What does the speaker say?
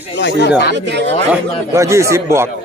4 เดือน 120 บวก